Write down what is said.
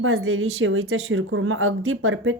भाजलेली शेवईचा शिरखुर्मा अगदी परफेक्ट.